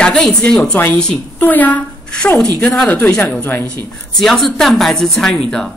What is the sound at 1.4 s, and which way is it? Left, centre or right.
Speech, left.